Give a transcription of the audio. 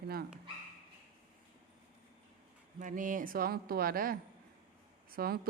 พี่น้อง บัดนี้สองตัวเด้อ สอง